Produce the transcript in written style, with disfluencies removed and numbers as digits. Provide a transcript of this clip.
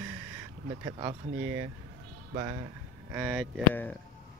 មិត្តភក្តិអស់គ្នាបាទអាច។